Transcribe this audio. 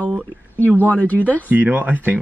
You want to do this? You know what I think?